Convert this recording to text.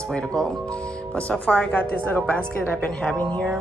Way to go. But so far I got this little basket that I've been having here.